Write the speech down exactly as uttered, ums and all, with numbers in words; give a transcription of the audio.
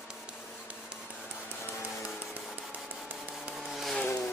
(no speech)